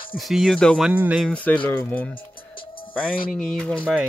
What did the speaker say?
She is the one named Sailor Moon, fighting evil by.